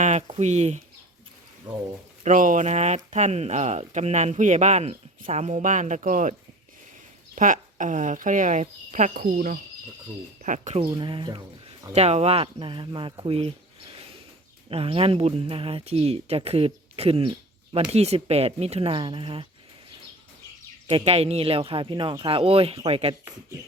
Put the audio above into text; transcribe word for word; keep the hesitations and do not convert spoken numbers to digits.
มาคุย รอ รอนะคะท่านเอ่อกำนันผู้ใหญ่บ้านสามหมู่บ้านแล้วก็พระเอ่อเขาเรียกอะไรพระครูเนาะ พระครู พระครูนะคะ เจ้า เจ้าอาวาสนะคะมาคุยอ่างานบุญนะคะ ที่จะคือขึ้นวันที่สิบแปดมิถุนายนนะคะ ใกล้ๆนี่แล้วค่ะ พี่น้องค่ะ โอ้ยข่อยกะ